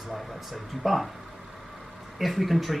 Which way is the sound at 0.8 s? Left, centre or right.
Centre.